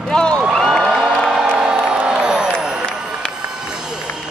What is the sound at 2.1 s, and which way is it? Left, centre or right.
Crowd, centre.